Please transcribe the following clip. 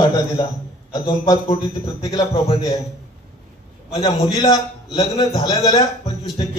वाटा दिला. आज 2-5 कोटीची प्रत्येकाला प्रॉपर्टी आहे. माझ्या मुलीला लग्न झाल्या झाल्या 25%.